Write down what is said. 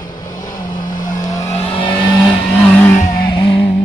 (no speech)